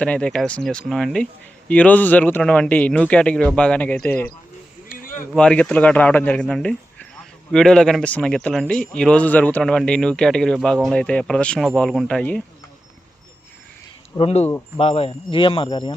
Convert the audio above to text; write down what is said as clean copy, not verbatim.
అయితే కైవసం చేసుకున్నామండి. ఈరోజు జరుగుతున్నటువంటి న్యూ కేటగిరీ విభాగానికి అయితే వారి గిత్తలు కూడా రావడం జరిగిందండి. వీడియోలో కనిపిస్తున్న గిత్తలండి ఈరోజు జరుగుతున్నటువంటి న్యూ కేటగిరీ విభాగంలో అయితే ప్రదర్శనలో పాల్గొంటాయి. రెండు బాబాయ్ జిఎంఆర్ గారి.